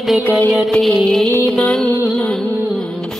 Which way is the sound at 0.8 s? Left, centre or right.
Centre.